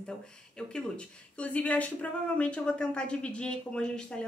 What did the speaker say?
Então, eu que lute. Inclusive, eu acho que provavelmente eu vou tentar dividir aí, como a gente tá lendo.